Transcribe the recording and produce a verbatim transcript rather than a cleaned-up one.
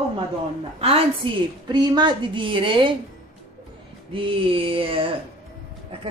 Oh Madonna, anzi, prima di dire di eh,